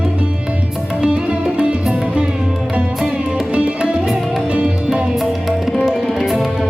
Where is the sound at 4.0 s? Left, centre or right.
Centre.